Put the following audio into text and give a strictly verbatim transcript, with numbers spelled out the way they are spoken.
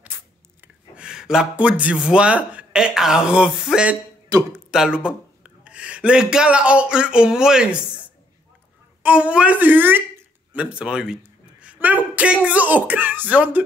La Côte d'Ivoire est à refaire totalement. Les gars là ont eu au moins, au moins huit, même seulement huit, même quinze occasions de